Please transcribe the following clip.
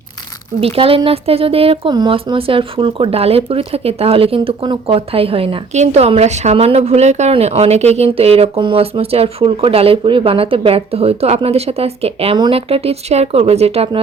বিকালের নাস্তায় যদি এরকম মচমচে আর ফুলকো ডালের পুরি থাকে তাহলে কিন্তু কোনো কথাই হয় না। কিন্তু আমরা সামান্য ভুলের কারণে অনেকে কিন্তু এরকম মচমচে আর ফুলকো ডালের পুরি বানাতে ব্যর্থ হই। তো আপনাদের সাথে আজকে এমন একটা টিপস শেয়ার করবো যেটা আপনারা